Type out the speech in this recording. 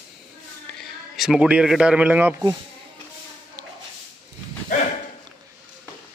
इसमें गुडियर के टायर मिलेंगे आपको।